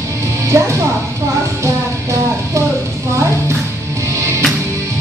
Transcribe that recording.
Jazz box, cross, back, back, close, slide.